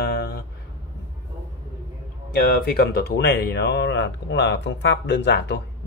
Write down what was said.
Phi cầm tổ thú này thì nó cũng là phương pháp đơn giản thôi.